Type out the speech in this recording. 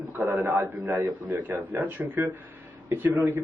Bu kadar hani albümler yapılmıyorken falan. Çünkü 2012.